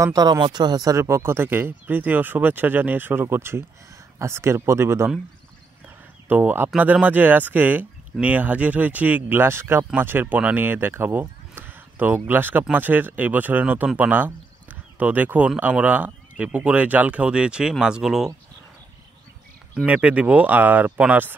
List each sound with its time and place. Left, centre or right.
0.0 s speech: right
0.9 s speech: right
6.2 s speech: right; by 18.3 s centre
19.9 s speech: centre